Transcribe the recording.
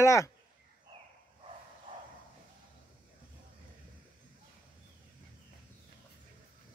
Lá.